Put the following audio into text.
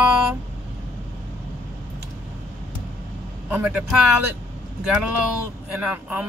I'm at the Pilot, got a load, and I'm